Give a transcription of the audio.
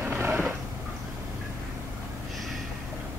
(no speech)